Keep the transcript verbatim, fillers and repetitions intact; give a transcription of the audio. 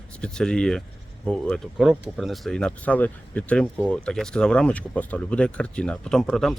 З піцерії бо, ету коробку принесли і написали підтримку. Так я сказав, рамочку поставлю, буде як картина. Потім продам.